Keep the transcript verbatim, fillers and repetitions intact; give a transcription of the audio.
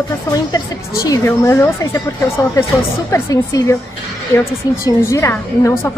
Rotação é imperceptível, mas não sei se é porque eu sou uma pessoa super sensível, eu tô sentindo girar, e não só.